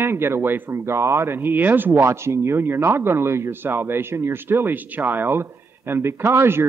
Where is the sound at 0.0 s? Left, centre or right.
Right.